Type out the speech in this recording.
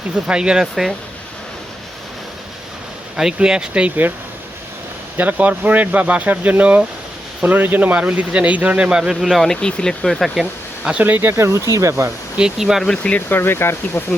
কিছু ফাইবার আছে আর একটু অ্যাশ টাইপের। যারা কর্পোরেট বা বাসার জন্য ফ্লোরের জন্য মার্বেল দিতে চান, এই ধরনের মার্বেলগুলো অনেকেই সিলেক্ট করে থাকেন। আসলে এটা একটা রুচির ব্যাপার, কে কী মার্বেল সিলেক্ট করবে, কার কী পছন্দ।